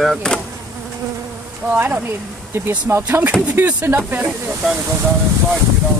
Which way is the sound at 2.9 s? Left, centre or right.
Right.